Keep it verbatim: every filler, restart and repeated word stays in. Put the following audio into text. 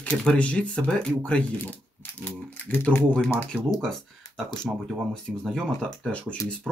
Бережіть себе і Україну. Від торгової марки Лукас. Також, мабуть, вам усім знайома, та теж хочу її спробувати.